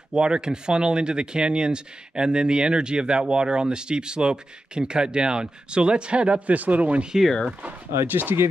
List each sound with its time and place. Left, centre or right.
0.1 s speech: right
6.5 s speech: right
7.9 s speech: right